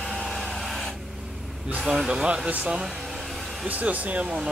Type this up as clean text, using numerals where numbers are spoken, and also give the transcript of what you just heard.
He's learned a lot this summer. We still see him on